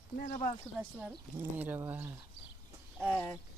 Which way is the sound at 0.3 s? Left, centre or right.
Left.